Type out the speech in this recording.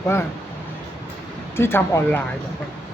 ว่าที่ทำออนไลน์บอกว่า